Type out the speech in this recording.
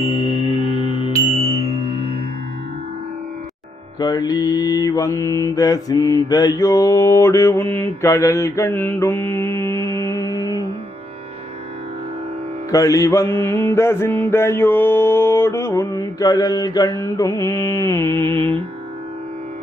களி வந்த சிந்தையோடு உன் கழல் கண்டும், களி வந்த சிந்தையோடு உன் கழல் கண்டும்.